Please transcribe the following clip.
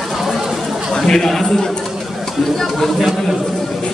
可以了，但是人家那个。